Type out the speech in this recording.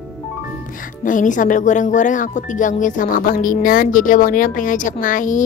Nah ini sambil goreng-goreng aku digangguin sama Abang Dinan. Jadi Abang Dinan pengen ngajak main.